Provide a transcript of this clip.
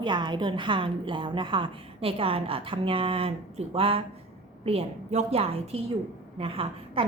ย้ายเดินทางอยู่แล้วนะคะ ในการทำงานหรือว่า เปลี่ยนยกย้ายที่อยู่นะคะแต่